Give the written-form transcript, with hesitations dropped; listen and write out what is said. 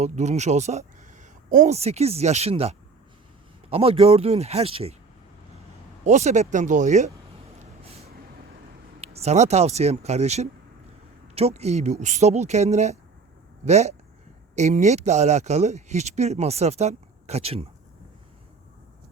Durmuş olsa 18 yaşında. Ama gördüğün her şey. O sebepten dolayı sana tavsiyem kardeşim, çok iyi bir usta bul kendine ve emniyetle alakalı hiçbir masraftan kaçınma.